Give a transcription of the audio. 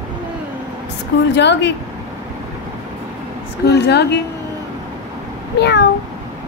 School जाओगी? School जाओगी? म्याऊं।